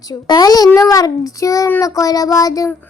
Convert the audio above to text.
എന്നാൽ ഇന്ന് വർദ്ധിച്ചു വരുന്ന കൊലപാതകം.